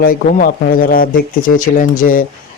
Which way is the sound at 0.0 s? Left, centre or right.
Left.